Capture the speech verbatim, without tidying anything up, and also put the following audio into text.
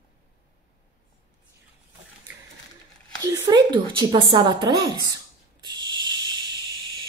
Il freddo ci passava attraverso.